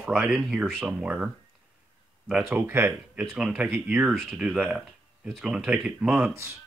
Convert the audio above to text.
Right in here somewhere. That's okay. It's going to take it years to do that. It's going to take it months.